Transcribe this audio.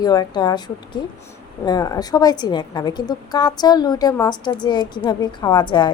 একটা শুটকি, সবাই চিনে এক নামে, কিন্তু কাঁচা লইট্টা মাছটা যে কিভাবে খাওয়া যায়।